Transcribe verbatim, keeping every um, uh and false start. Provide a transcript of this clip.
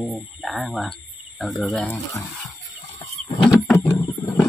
Đã mà được ra.